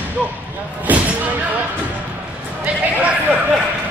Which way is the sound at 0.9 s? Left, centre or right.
Right.